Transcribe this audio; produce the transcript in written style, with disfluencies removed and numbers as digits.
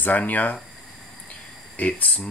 Lasagna. It's